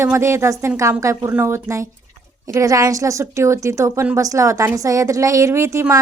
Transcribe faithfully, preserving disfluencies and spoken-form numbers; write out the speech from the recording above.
मध्ये येत असते आणि काम काय पूर्ण होत नाही. इकडे रायांशला सुट्टी होती, तो पण बसला होता आणि सह्याद्रीला एरवी ती मा.